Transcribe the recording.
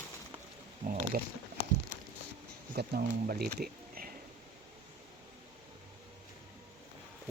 Mga ugat. Ugat ng baliti.